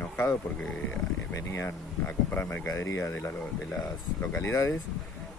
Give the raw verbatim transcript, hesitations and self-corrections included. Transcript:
Enojados porque venían a comprar mercadería de, la, de las localidades.